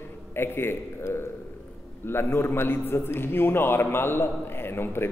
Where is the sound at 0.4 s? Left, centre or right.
Left.